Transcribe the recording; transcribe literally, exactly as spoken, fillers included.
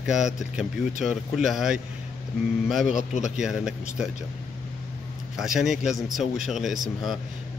الكمبيوتر، كلها هاي ما بيغطوا لك إياها لأنك مستاجر. فعشان هيك لازم تسوي شغله اسمها.